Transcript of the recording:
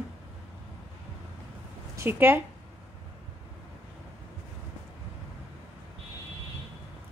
ठीक है।